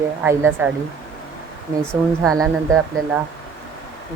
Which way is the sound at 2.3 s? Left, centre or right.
Centre.